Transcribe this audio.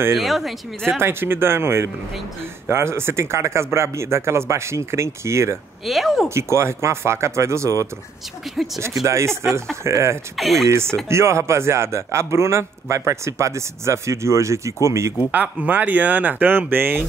Ele, Eu tô intimidando? Você tá intimidando ele, Bruno. Entendi. Você tem cara daquelas baixinhas encrenqueiras. Eu? Que corre com a faca atrás dos outros. Tipo que eu Acho que dá isso. É, tipo isso. E ó, rapaziada, a Bruna vai participar desse desafio de hoje aqui comigo. A Mariana também.